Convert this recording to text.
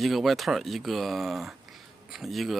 一个外套，一个。